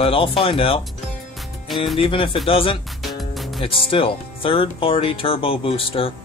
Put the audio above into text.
But I'll find out. And even if it doesn't, it's still third-party TurboBooster.